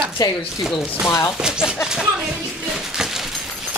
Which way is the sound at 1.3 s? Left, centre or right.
Centre.